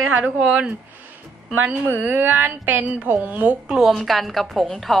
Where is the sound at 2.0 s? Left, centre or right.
Right.